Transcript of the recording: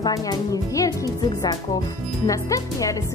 Niewielkich zygzaków. Następnie